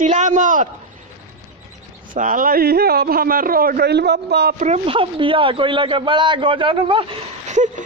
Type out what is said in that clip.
चिल्ला मत साला, इहे अब हमार रह गइल बा। बाप रे बाप, बियाह कइला के बड़ा गजन बा।